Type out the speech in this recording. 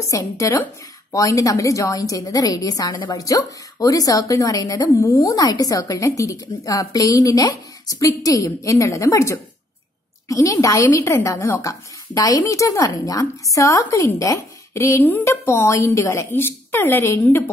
സെന്ററും പോയിന്റും തമ്മിൽ ജോയിൻ ചെയ്യുന്നത് റേഡിയസ് ആണെന്ന് പഠിച്ചു. ഒരു സർക്കിൾ എന്ന് പറയുന്നത് മൂന്നായിട്ട് സർക്കിളിനെ തിരിക്കും, പ്ലെയിനിനെ സ്പ്ലിറ്റ് ചെയ്യും എന്നുള്ളതും പഠിച്ചു. ഇനി ഡയമീറ്റർ എന്താണെന്ന് നോക്കാം. ഡയമീറ്റർ എന്ന് പറഞ്ഞു കഴിഞ്ഞാൽ സർക്കിളിന്റെ രണ്ട് പോയിന്റുകളെ, ഇഷ്ടമുള്ള രണ്ട്